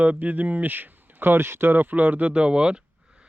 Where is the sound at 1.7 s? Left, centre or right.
Right.